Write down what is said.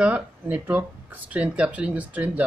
Network strength, capturing the strength.